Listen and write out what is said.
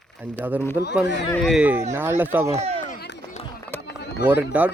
அஞ்சாவது முதல் பந்து 4 ஸ்டாப். ஒரு டாட்.